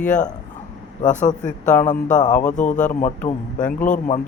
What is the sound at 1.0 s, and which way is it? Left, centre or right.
Speech, left.